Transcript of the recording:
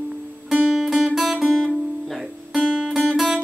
No.